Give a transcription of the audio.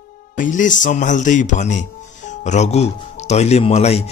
मैले सम्हाल्दै भने, रघु तैँले मलाई।